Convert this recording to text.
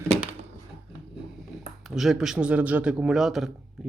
Вже як почну заряджати акумулятор.